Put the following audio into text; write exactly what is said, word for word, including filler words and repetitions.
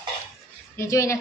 ને જો એના.